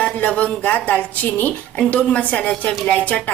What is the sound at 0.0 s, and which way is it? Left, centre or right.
Speech, left.